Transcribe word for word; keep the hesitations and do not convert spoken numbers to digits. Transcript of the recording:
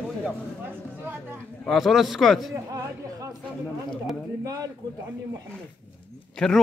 أعطونا السكوت. هذه خاصة من عند عبد المالك ولد عمي محمد. كرو.